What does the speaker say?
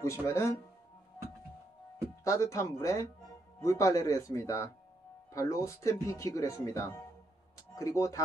보시면은 따뜻한 물에 물빨래를 했습니다. 발로 스탬핑 킥을 했습니다. 그리고 다.